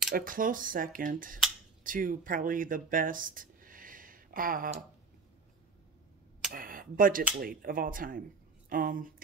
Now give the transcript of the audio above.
A close second to probably the best budget blade of all time.